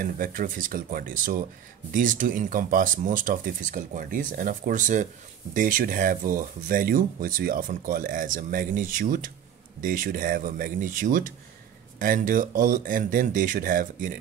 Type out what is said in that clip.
And vector physical quantities. So these two encompass most of the physical quantities, and of course they should have a value, which we often call as a magnitude. They should have a magnitude, and then they should have unit.